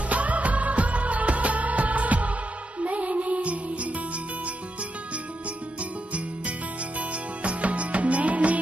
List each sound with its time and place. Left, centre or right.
0.1 s music of bollywood: right
2.8 s music: right
5.8 s music: right